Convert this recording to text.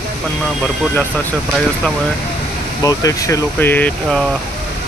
पण भरपूर जास्त असं प्राईज असल्यामुळे बहुतेकशे लोक हे.